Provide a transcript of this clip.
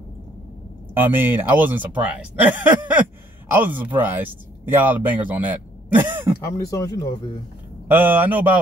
I mean, I wasn't surprised. I wasn't surprised. They got a lot of bangers on that. How many songs you know of it? I know about